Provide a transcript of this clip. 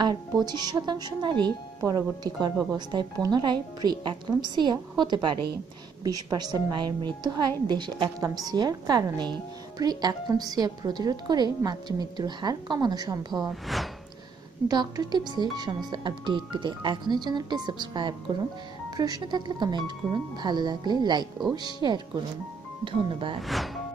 আর 25% নারীর পরবর্তী গর্ভাবস্থায় পুনরায় প্রি এক্লাম্পসিয়া হতে পারে। 20% মায়ের মৃত্যু হয় দেশে এক্লাম্পসিয়ার কারণে। প্রি এক্লাম্পসিয়া প্রতিরোধ করে মাতৃমৃত্যুর হার কমানো সম্ভব। ডক্টর টিপসের সমস্ত আপডেট পেতে এখনই চ্যানেলটি সাবস্ক্রাইব করুন। প্রশ্ন থাকলে কমেন্ট করুন, ভালো লাগলে লাইক ও শেয়ার করুন। ধন্যবাদ।